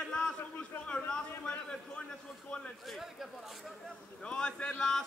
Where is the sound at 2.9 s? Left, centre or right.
Centre.